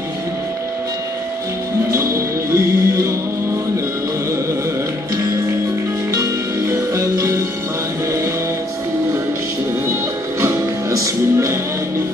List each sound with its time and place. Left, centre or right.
1.9 s music: right
6.1 s music: right
10.4 s music: right